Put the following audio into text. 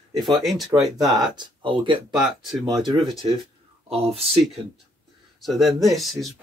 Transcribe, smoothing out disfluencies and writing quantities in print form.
If I integrate that, I will get back to my derivative of secant. So then this is